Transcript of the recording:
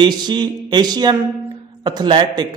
Asian athletic.